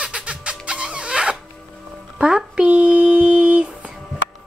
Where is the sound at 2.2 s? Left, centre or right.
Centre.